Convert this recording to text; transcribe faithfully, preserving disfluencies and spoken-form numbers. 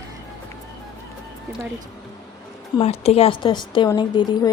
বাড়ি মাঠ থেকে আস্তে আস্তে অনেক দেরি হয়ে।